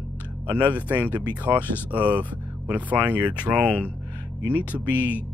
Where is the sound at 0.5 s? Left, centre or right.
Right.